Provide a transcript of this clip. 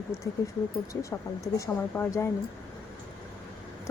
দুপুর থেকে শুরু করছি, সকাল থেকে সময় পাওয়া যায়নি। তো।